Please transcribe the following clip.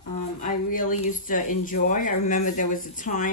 I really used to enjoy. I remember there was a time.